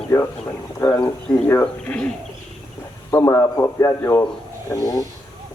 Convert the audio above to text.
เยอะมันเพราะฉะนั้นที่เยอะ เมื่อมาพบญาติโยมอันนี้